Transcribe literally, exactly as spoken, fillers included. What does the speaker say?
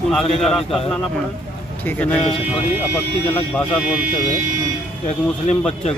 आगे का रास्ता अपनाना पड़ा। ठीक है, thank you sir. बड़ी आपत्तिजनक भाषा बोलते हुए एक मुस्लिम बच्चे।